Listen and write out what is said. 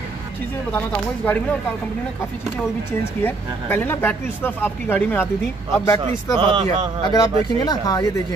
चीज़ें बताना चाहूँगा इस गाड़ी में ना, और कंपनी ने काफ़ी चीज़ें और भी चेंज की है। पहले ना बैटरी इस तरफ आपकी गाड़ी में आती थी, अब बैटरी इस तरफ आती है। अगर आप देखेंगे ना, हाँ ये देखें।